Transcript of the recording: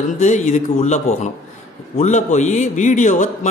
இருந்து இதுக்கு உள்ளே போகணும். உள்ளே போய் வீடியோவை.